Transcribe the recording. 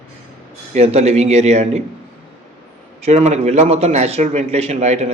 ఇదంతా living area అండి. చూడండి, మనకి విల్లా మొత్తం natural ventilation light అనేది.